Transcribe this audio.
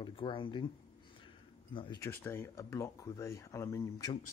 The grounding, and that is just a block with a aluminium chunks.